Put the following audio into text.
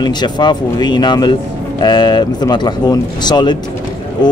شفاف وفي enamel مثل ما تلاحظون solid.